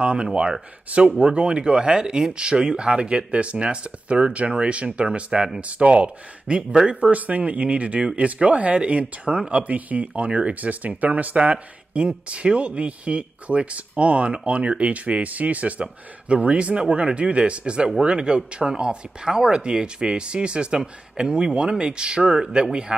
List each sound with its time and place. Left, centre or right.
0.0 s speech: right
6.9 s speech: right